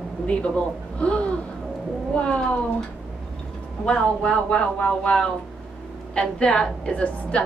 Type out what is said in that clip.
Unbelievable. Wow. Wow, wow, wow, wow, wow. And that is a stunning.